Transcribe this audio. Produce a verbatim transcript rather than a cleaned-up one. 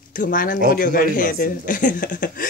더 많은 노력을 어, 그 말이 해야 돼요. 맞습니다.